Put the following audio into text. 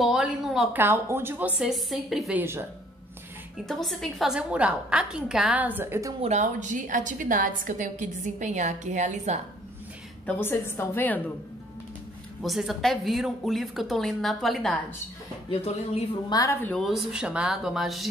Cole num local onde você sempre veja. Então você tem que fazer um mural. Aqui em casa eu tenho um mural de atividades que eu tenho que desempenhar, que realizar. Então vocês estão vendo? Vocês até viram o livro que eu tô lendo na atualidade. E eu tô lendo um livro maravilhoso chamado A Magia.